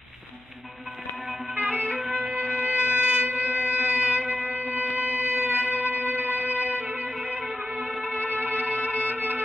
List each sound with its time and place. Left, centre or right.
1.5 s music: right
2.5 s shofar: right
3.3 s music: right
5.0 s music: right
8.3 s music: right
9.0 s music: right